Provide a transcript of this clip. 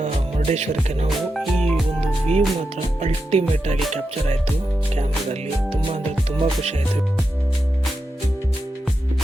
ಮುರುಡೇಶ್ವರಕ್ಕೆ ನಾವು. ಈ ಒಂದು ವ್ಯೂ ಮಾತ್ರ ಅಲ್ಟಿಮೇಟ್ ಆಗಿ ಕ್ಯಾಪ್ಚರ್ ಆಯಿತು ಕ್ಯಾಮ್ರಾದಲ್ಲಿ. ತುಂಬ ಅಂದರೆ ತುಂಬ ಖುಷಿ ಆಯಿತು.